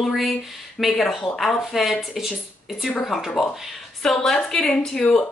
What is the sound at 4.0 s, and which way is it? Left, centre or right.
A woman's voice, centre.